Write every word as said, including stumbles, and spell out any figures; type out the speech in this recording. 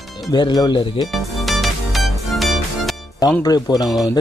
வேறு லெவலில் இருக்குது. லாங் டிரைவ் போகிறவங்க வந்து.